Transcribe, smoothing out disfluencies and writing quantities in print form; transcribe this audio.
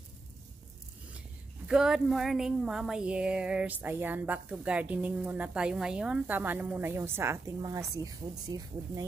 Good morning, Mama Years! Ayan, back to gardening muna tayo ngayon. Tama na muna yung sa ating mga seafood na.